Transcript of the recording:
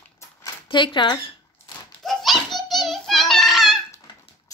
Tekrar. Teşekkür ederim.